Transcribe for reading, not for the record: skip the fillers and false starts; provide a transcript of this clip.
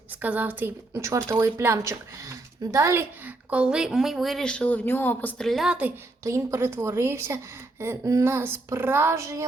Сказав цей чортовий плямчик. Далі, коли ми вирішили в нього постріляти, то він перетворився на справжнього.